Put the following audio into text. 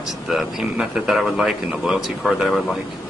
The payment method that I would like and the loyalty card that I would like.